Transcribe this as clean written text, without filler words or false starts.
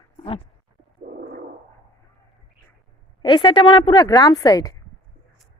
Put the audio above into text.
এই সাইডটা মনে হয় পুরো গ্রাম সাইড।